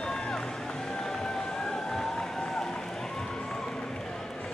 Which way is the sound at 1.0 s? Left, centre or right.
Centre.